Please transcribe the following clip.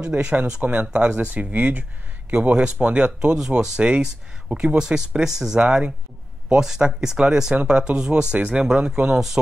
Pode deixar aí nos comentários desse vídeo que eu vou responder a todos vocês. O que vocês precisarem, posso estar esclarecendo para todos vocês. Lembrando que eu não sou